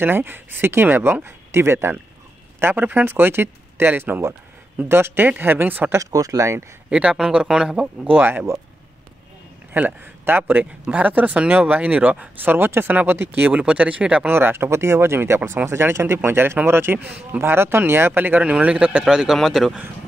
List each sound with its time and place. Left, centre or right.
0.0 s speech: right
5.9 s speech: right
6.9 s speech: centre
8.1 s speech: right
9.8 s speech: right
14.3 s speech: right
18.4 s speech: right
19.3 s speech: centre